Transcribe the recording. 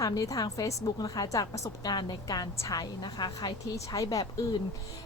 ถามนี้ทาง Facebook นะคะ จากประสบการณ์ในการใช้นะคะ ใครที่ใช้แบบอื่น